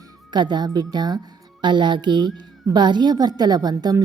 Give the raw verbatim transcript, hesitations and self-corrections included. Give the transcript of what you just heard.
కదా బిడ్డ. అలాగే భార్యాభర్తల బంధంలో.